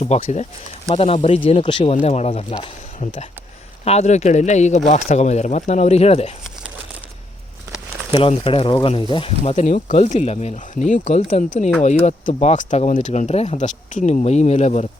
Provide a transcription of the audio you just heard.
Box ಇದೆ. ಮತ್ತು ನಾವು ಬರೀ ಜೇನು ಕೃಷಿ ಒಂದೇ ಮಾಡೋದಲ್ಲ ಅಂತ. ಆದರೂ ಕೇಳಿಲ್ಲ. ಈಗ ಬಾಕ್ಸ್ ತೊಗೊಂಬಂದಿದ್ದಾರೆ. ಮತ್ತು ನಾನು ಅವ್ರಿಗೆ ಹೇಳಿದೆ, ಕೆಲವೊಂದು ಕಡೆ ರೋಗವೂ ಇದೆ, ಮತ್ತು ನೀವು ಕಲ್ತಿಲ್ಲ ಮೇನು. ನೀವು ಕಲ್ತಂತೂ ನೀವು 50 ಬಾಕ್ಸ್ ತಗೊಂಬಂದು ಇಟ್ಕೊಂಡ್ರೆ ಅದಷ್ಟು ನಿಮ್ಮ ಮೈ ಮೇಲೆ ಬರುತ್ತೆ.